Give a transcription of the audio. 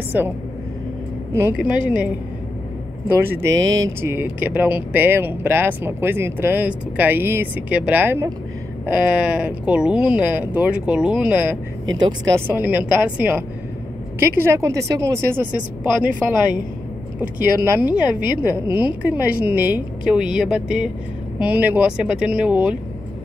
Nunca imaginei. Dor de dente, quebrar um pé, um braço, uma coisa em trânsito, cair, se quebrar, é uma coluna, dor de coluna, intoxicação alimentar, assim, ó. O que que já aconteceu com vocês, vocês podem falar aí. Porque eu, na minha vida, nunca imaginei que eu ia bater um negócio, ia bater no meu olho.